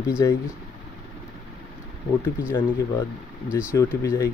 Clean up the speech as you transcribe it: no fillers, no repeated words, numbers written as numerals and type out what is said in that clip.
जाएगी। OTP जाने के बाद जैसे OTP जाएगी।